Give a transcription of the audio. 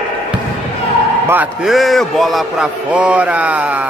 Bateu, bola pra fora.